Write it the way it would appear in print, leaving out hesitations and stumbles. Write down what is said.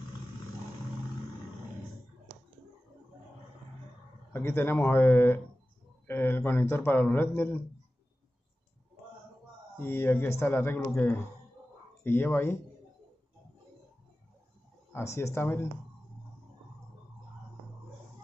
Aquí tenemos el conector para los LED, miren. Y aquí está el arreglo que lleva ahí. Así está, miren.